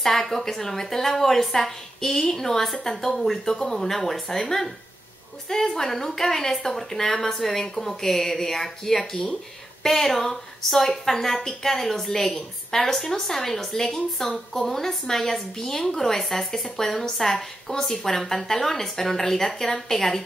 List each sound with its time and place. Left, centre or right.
0.0 s a woman's voice: centre